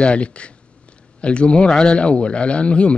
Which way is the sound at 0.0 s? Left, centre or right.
Left.